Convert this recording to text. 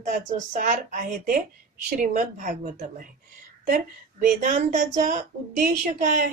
वेदांताचं सार आहे ते श्रीमद भागवतम आहे. तर वेदांताचा उद्देश काय?